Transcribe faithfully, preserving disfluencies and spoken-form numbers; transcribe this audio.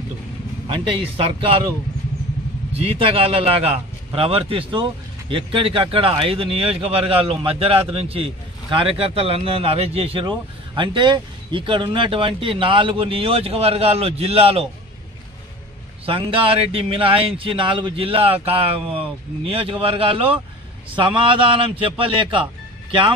అంటే ఈ సర్కారు జీతగాళ్ళలాగా ప్రవర్తిస్తూ ఎక్కడికక్కడ ఐదు నియోజకవర్గాల్లో మధ్యరాత్రి నుంచి కార్యకర్తలందరినీ అరెస్ట్ చేసిర్రు. అంటే ఇక్కడ ఉన్నటువంటి నాలుగు నియోజకవర్గాల్లో జిల్లాలో సంగారెడ్డి మినహాయించి నాలుగు జిల్లా నియోజకవర్గాల్లో సమాధానం చెప్పలేక క్యాంప్.